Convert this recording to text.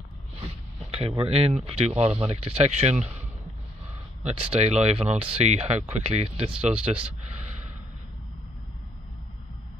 Okay, we're in. We'll do automatic detection. Let's stay live and I'll see how quickly this does this.